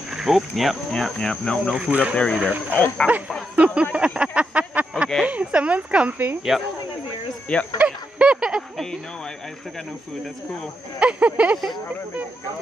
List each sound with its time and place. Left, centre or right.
0.1 s speech: centre
1.8 s speech: centre
2.1 s speech: centre
3.5 s speech: centre
6.5 s speech: centre
7.5 s speech: centre
7.8 s a sound: centre
11.0 s speech: centre